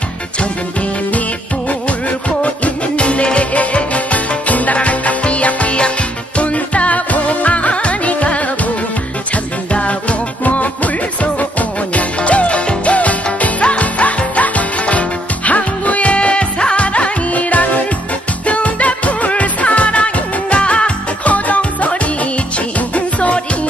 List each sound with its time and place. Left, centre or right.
2.4 s music: left
11.9 s music: left